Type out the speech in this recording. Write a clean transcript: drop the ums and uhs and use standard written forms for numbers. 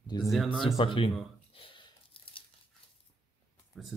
Die sind sehr nice super clean. Einfach.